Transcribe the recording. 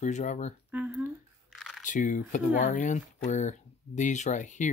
Screwdriver to put the wire in, where these right here.